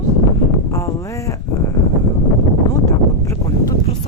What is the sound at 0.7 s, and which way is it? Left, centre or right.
Speech, left.